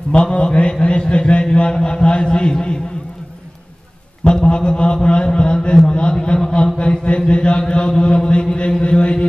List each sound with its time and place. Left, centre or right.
0.1 s a man's voice: left
4.2 s a man's voice: left